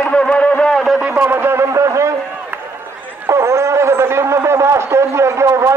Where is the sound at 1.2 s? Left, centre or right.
Right.